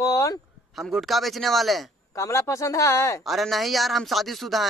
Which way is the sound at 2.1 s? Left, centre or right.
Left.